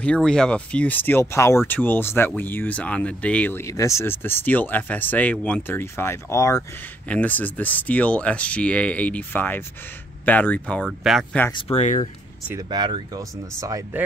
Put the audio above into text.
Here we have a few Stihl power tools that we use on the daily. This is the Stihl FSA 135R, and this is the Stihl SGA 85 battery powered backpack sprayer. See, the battery goes in the side there.